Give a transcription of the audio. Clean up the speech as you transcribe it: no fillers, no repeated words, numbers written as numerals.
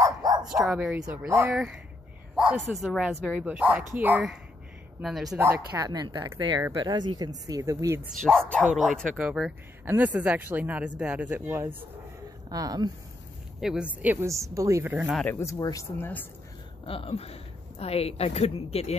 Strawberries over there. This is the raspberry bush back here. And then there's another catmint back there. But as you can see, the weeds just totally took over. And this is actually not as bad as it was. It was, believe it or not, it was worse than this. I couldn't get